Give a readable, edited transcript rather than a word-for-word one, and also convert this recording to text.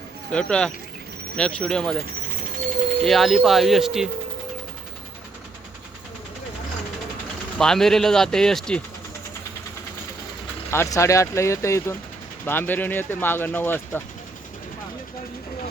भेटूया नेक्स्ट व्हिडिओमध्ये. हे आली पहा ST, भांबेरीला जाते ST. 8, 8:30ला येते इथून, भांबेरीहून येते मागं 9 वाजता.